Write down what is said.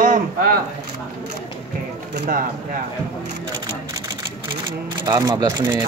Oke, bentar ya. Tahan 15 menit.